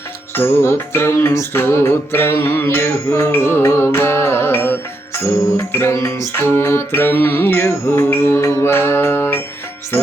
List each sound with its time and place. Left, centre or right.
0.3 s music: left
6.3 s music: left